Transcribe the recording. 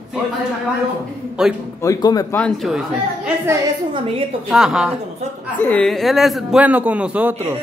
Hoy cena Pancho. Hoy come Pancho, dice. Ese es un amiguito que siempre anda con nosotros. Sí, él es bueno con nosotros.